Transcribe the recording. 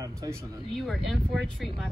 I'm tasting it. You are in for a treat, my